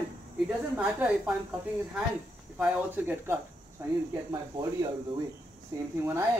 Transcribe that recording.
It doesn't matter if I'm cutting his hand, if I also get cut. So I need to get my body out of the way. Same thing when I